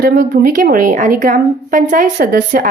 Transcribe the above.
प्रमुख भूमिकेमुळे आणि ग्रामपंचायत सदस्य.